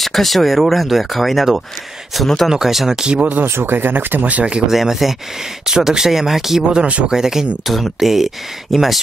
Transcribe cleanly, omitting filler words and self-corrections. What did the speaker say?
カシオやローランドやカワイなど、その他の会社のキーボードの紹介がなくて申し訳ございません。ちょっと私はヤマハキーボードの紹介だけにとどめて、今